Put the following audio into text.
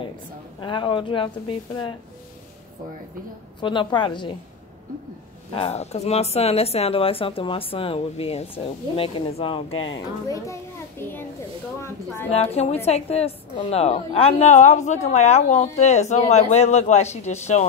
So how old do you have to be for that? For a video? For no Prodigy. Mm-hmm. Oh, because my son, that sounded like something my son would be into, making his own game. Where do you have to be into go on Prodigy? Now, can we take this? Or no. I know. I was looking like, I want this. I'm like, well, it looked like she just showing.